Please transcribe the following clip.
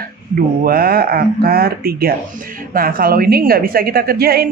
2 akar 3. Nah, kalau ini nggak bisa kita kerjain.